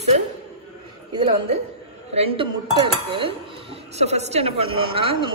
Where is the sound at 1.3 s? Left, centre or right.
Centre.